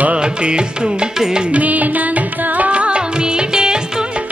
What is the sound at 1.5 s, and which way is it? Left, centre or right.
Music, right.